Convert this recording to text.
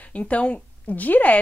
Então, direto.